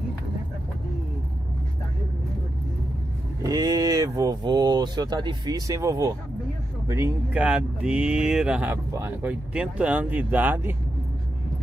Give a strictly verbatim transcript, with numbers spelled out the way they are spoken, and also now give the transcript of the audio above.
Ê, vovô, o senhor tá difícil, hein, vovô? Brincadeira, rapaz. Com oitenta anos de idade.